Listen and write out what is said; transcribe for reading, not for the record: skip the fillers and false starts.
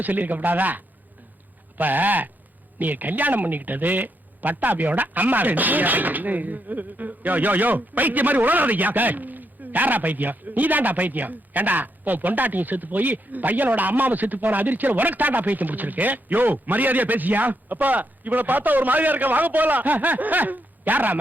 சொல்லியிருக்க கூடாதா? அப்ப நீ கல்யாணம் பண்ணிக்கிட்டது பட்டாபியோட அம்மா. யோ யோ யோ, பைத்தியம் மாதிரி உளறாதீங்க. டேய், யாரா பைத்தியம்? நீ தான்டா பைத்தியம். ஏண்டா உன் பொண்டாட்டியும் செத்து போய் பையனோட அம்மாவும் செத்து போன அதிர்ச்சியில உனக்கு தான்டா பைத்தியம் பிடிச்சிருக்கு. யோ, மரியாதையா பேசியா? அப்பா, இவனை பார்த்தா ஒரு மாதிரியா இருக்க, வாங்க போலாம். யாரா?